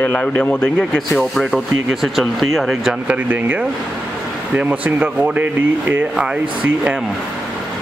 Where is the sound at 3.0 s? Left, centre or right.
Centre.